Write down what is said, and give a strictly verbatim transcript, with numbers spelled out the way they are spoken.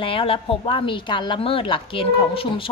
แล้วและพบว่ามีการละเมิดหลักเกณฑ์ของชุมชน